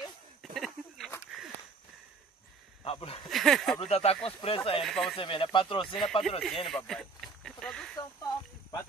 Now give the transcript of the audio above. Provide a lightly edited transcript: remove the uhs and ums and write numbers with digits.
A Bruta tá com os preços ainda pra você ver, né? Patrocínio é patrocínio, papai. Produção top.